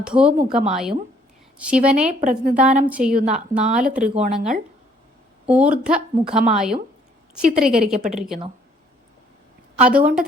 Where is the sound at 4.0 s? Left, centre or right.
Right.